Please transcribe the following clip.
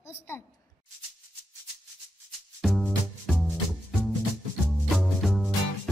ওস্তাদ।